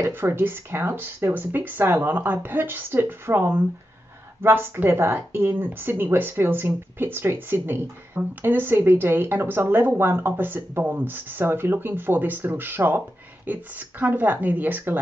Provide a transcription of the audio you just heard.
It for a discount. There was a big sale on. I purchased it from Rust Leather in Sydney Westfields in Pitt Street, Sydney, in the CBD, and it was on level 1 opposite Bonds. So if you're looking for this little shop, it's kind of out near the escalator.